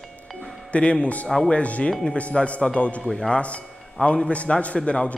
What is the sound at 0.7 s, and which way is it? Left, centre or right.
A man's voice, left.